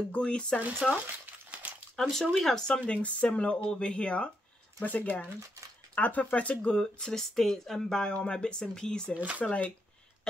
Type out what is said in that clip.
Gooey Center. I'm sure we have something similar over here, but again, I prefer to go to the States and buy all my bits and pieces. So like,